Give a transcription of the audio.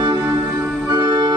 (no speech)